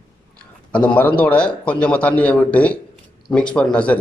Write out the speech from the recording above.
அந்த மருந்தோட கொஞ்சமாக தண்ணியை விட்டு மிக்ஸ் பண்ணால் சரி.